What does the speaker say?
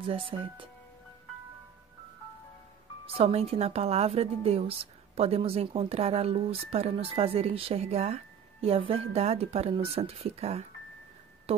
17. Somente na palavra de Deus podemos encontrar a luz para nos fazer enxergar e a verdade para nos santificar.